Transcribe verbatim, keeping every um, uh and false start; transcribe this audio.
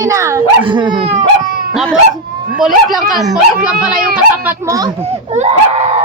Na. Tapos, pulis lang ka, pulis lang pala yung katapat mo.